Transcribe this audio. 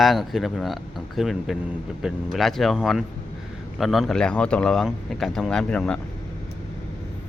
กลางคืนนะพี่น้อง กลางคืนเป็นเวลาที่เรานอนกันแล้ว เราต้องระวังในการทำงานพี่น้องเนาะ